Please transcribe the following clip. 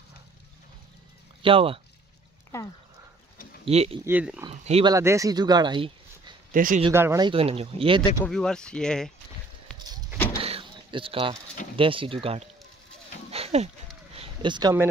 क्या हुआ? ये ही वाला देसी जुगाड़ आई, देसी जुगाड़ बनाई तो इन्होंने। ये देखो व्यूअर्स, ये है इसका देसी जुगाड़। इसका मैंने।